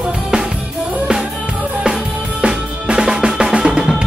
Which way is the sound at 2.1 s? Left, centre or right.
Right.